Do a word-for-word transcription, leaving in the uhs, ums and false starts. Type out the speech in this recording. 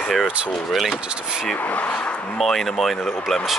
Here at all, really. Just a few minor, minor little blemishes.